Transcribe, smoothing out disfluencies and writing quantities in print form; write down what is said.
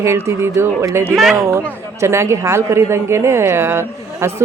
ಹೇಳ್ತಿದ್ದಿದ್ದು, ಒಳ್ಳೆ ದಿನ ಚೆನ್ನಾಗಿ ಹಾಲು ಕರಿದಂಗೆನೆ ಹಸು.